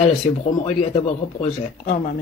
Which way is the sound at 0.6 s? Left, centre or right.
Left.